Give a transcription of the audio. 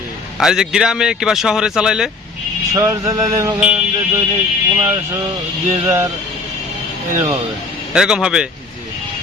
আর এই যে গ্রামে কিংবা শহরে চালাইলে? শহর চালালে মনে করেন যে দৈনিক 1500, 2000 এরকম হবে। এরকম হবে। জি।